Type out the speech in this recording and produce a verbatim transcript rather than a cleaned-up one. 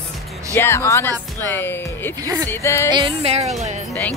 Yeah, honestly, if you see this. In Maryland. Thank